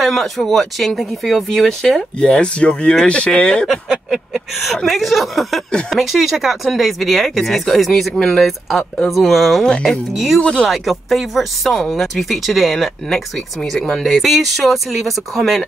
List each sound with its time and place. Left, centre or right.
0.0 s speech: centre
3.9 s a sound: centre
4.6 s speech: centre
10.4 s speech: centre
10.7 s speech: centre